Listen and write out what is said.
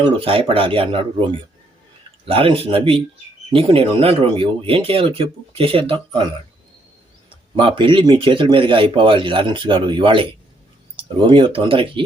సాయపడాలి అన్నాడు Romeo. Lawrence నవ్వి, నీకు నేనున్నాను రోమియో, ఏం చేయాలో చెప్పు, చేసేద్దాం అన్నాడు. మా పెళ్ళి మీ చేతుల మీదుగా అయిపోవాలి లారెన్స్ గారు ఇవాళే. రోమియో తొందరకి.